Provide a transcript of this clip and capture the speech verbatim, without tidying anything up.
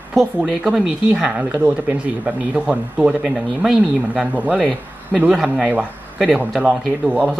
พวก full red ก็ไม่มีที่หางหรือกระโดงจะเป็นสีแบบนี้ทุกคนตัวจะเป็นอย่างนี้ไม่มีเหมือนกันผมก็เลยไม่รู้จะทำไงวะก็เดี๋ยวผมจะลอง test ดูเอาผส